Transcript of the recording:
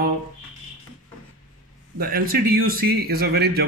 Now, the LCDUC is a very